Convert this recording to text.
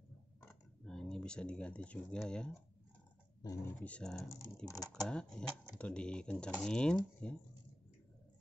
Nah, ini bisa diganti juga ya. Nah, ini bisa dibuka ya untuk dikencangin ya.